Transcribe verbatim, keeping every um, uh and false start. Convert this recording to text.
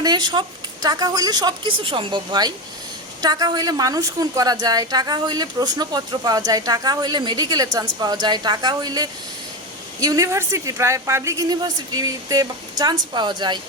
সব টাকা হইলে সব কিছু সম্ভব ভাই। টাকা হইলে মানুষ খুন করা যায়, টাকা হইলে প্রশ্নপত্র পাওয়া যায়, টাকা হইলে মেডিকেলের চান্স পাওয়া যায়, টাকা হইলে ইউনিভার্সিটি, প্রায় পাবলিক ইউনিভার্সিটিতে চান্স পাওয়া যায়।